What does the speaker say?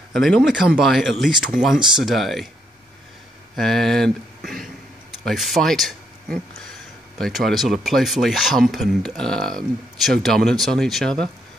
And they normally come by at least once a day. And they fight. They try to sort of playfully hump and show dominance on each other.